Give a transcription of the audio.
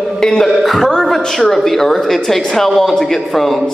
In the curvature of the Earth, it takes how long to get from